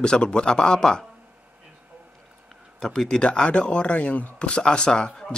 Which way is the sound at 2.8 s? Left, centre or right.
Centre.